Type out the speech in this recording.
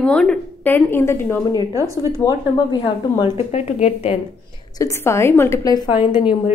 Want 10 in the denominator, so with what number we have to multiply to get 10? So it's 5, multiply 5 in the numerator.